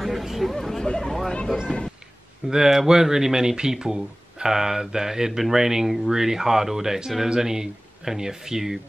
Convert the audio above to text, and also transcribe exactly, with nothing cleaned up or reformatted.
There weren't really many people uh, there. It had been raining really hard all day, so there was only only a few.